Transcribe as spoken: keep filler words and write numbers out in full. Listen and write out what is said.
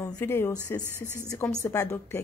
Videyo, se kòm se pa doktè.